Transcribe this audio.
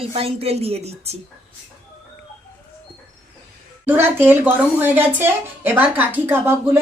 Refine তেল দিয়ে দিচ্ছি। বন্ধুরা, তেল গরম হয়ে গেছে, এবার কাঠি কাবাবগুলো।